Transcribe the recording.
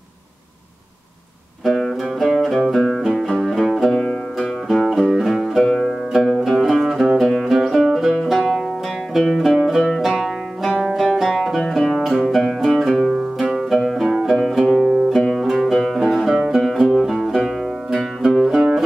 (no speech)